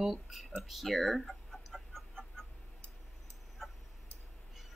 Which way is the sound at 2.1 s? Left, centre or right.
Centre.